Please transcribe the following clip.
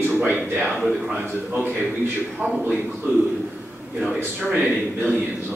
To write down what the crimes of, okay, we should probably include, exterminating millions.